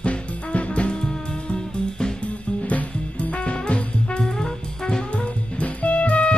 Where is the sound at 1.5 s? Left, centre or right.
Left.